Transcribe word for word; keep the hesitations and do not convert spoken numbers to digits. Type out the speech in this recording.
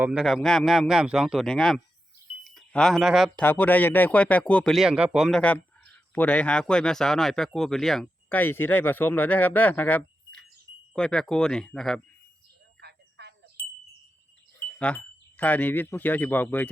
ผมนะครับงามงามงามสองตัวนี้งาม อ่ะนะครับถ้าผู้ใดอยากได้ควายแพ็คคู่ไปเลี้ยงครับผมนะครับ ผู้ใดหาควายแม่สาวน้อยแพ็คคู่ไปเลี้ยงใกล้สิได้ผสมแล้วนะครับเด้อนะครับ ควายแพ็คคู่นี่นะครับ อ่ะถ้านี่วิทย์ผู้เขียวสิบอกเบอร์